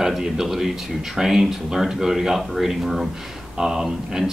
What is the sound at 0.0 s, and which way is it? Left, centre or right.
Speech, centre.